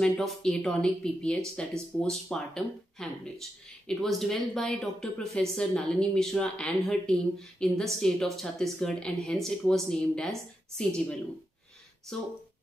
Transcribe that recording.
Of atonic PPH, that is postpartum hemorrhage. It was developed by Dr. Professor Nalini Mishra and her team in the state of Chhattisgarh, and hence it was named as CG balloon. So